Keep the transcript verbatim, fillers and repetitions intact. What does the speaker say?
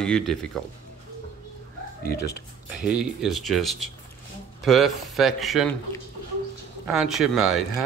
You difficult. You just, he is just perfection, aren't you, mate?